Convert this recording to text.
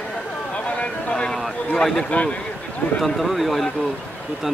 यो अहिलेको लोकतन्त्र र यो अहिलेको।